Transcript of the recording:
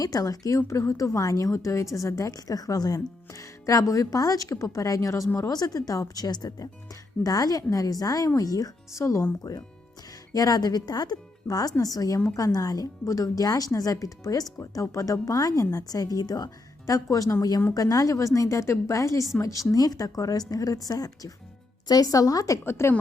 Та легкий у приготуванні, готується за декілька хвилин. Крабові палички попередньо розморозити та обчистити. Далі нарізаємо їх соломкою. Я рада вітати вас на своєму каналі. Буду вдячна за підписку та вподобання на це відео. Також на моєму каналі ви знайдете безліч смачних та корисних рецептів. Цей салатик отримав